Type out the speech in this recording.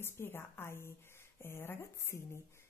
Spiega ai ragazzini.